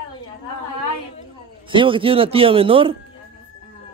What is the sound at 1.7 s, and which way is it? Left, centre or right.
Speech, centre.